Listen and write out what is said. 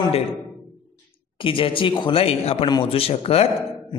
की ज्याची खोलाई आपण मोजू शकत.